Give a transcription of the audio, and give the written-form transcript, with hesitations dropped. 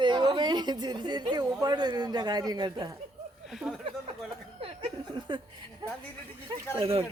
ദൈവമേ, ചിരിച്ചിരിച്ച് ഊപ്പാട് വരുന്നതിന്റെ കാര്യം കേട്ടാ. അതോ.